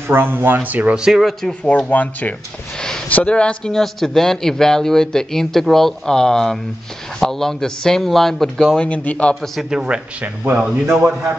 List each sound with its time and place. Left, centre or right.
0.1 s speech: right
0.9 s speech: centre
1.6 s a man's voice: centre
8.8 s speech: centre
9.3 s speech: centre
9.7 s speech: centre
10.4 s speech: right